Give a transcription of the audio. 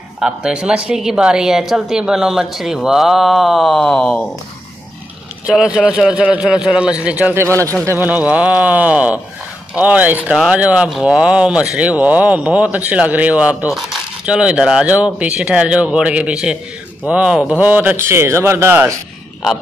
अब तो इस मछली की बारी है, चलती बनो मछली। वाह, चलो चलो चलो चलो चलो चलो मछली, चलते बनो चलते बनो। वाह, और इस तरह आ जाओ आप। वाह मछली, वाह बहुत अच्छी लग रही हो आप तो। चलो इधर आ जाओ, पीछे ठहर जाओ घोड़े के पीछे। वाह बहुत अच्छे, ज़बरदस्त। अब।